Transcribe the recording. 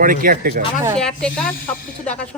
Caretaker. আমার caretaker, সবকিছু দেখাশোনা।